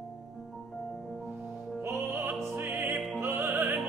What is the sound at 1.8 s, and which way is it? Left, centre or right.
Music, right.